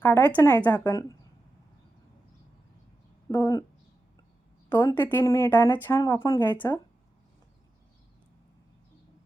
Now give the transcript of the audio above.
काढायचं नाही झाकण. 2 ते 3 मिनिटांना छान वाफून घ्यायचं.